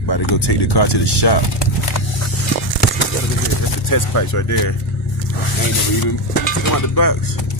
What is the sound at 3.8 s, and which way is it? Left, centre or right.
Speech, left.